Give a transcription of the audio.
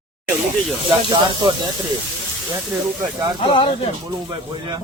433, 33 રૂપિયા, 433 બોલવું ભાઈ બોલ્યા.